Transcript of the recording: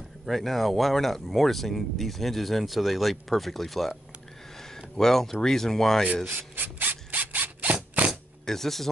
Right now, why we're not mortising these hinges in so they lay perfectly flat? Well, the reason why is this is